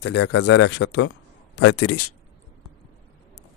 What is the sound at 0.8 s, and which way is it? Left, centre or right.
Speech, left.